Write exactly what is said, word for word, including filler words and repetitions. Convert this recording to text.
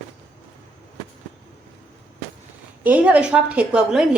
এইভাবে সব ঠেকুয়াগুলো আমি।